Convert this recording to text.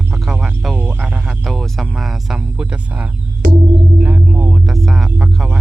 Bhagavato arahato sammāsambuddhassa. Namo tassa bhagavato.